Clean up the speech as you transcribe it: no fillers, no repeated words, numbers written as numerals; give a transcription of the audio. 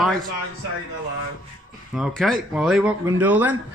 Right. Okay, well, here what we can do then.